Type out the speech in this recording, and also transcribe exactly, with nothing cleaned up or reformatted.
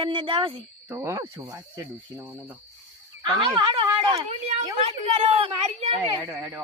એમને દાવા છે. તો શું વાત છે ડૂસીનો તો. હાડો હાડો હાડો, એવું શું કરો? મારી એ હેડો હેડો.